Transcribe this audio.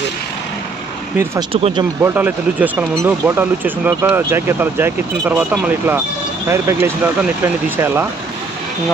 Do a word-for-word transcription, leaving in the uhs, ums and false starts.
మీరు ఫస్ట్ కొంచెం బోల్టాలు అయితే లూజ్ చేసుకోవాలి. ముందు బోల్టాలు లూజ్ చేసుకున్న తర్వాత జాక్ ఎత్తాలి. జాక్ ఎత్తిన తర్వాత మళ్ళీ ఇట్లా టైర్ పైకి లేచిన తర్వాత నెట్లన్నీ తీసేయాలా. ఇంకా.